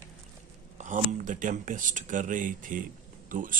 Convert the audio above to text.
हम the Tempest कर रहे थे तो।